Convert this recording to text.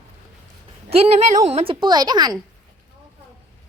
กินได้ไหมลุง มันสิเปื่อยได้หั่น